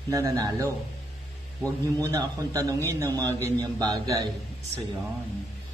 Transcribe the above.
Na nanalo. Huwag niyo muna akong tanungin ng mga ganyang bagay. So, yon.